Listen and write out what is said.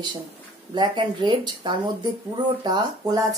Black and red, তার মধ্যে পুরোটা কোলাজ।